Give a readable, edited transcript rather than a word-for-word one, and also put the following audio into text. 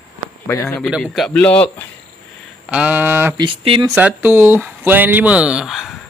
Banyak sangat. Aku dah buka blok. Piston 1.5.